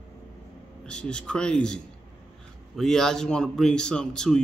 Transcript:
That's just crazy. But yeah, I just want to bring something to you.